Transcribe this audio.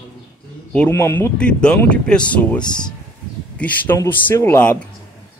por uma multidão de pessoas que estão do seu lado.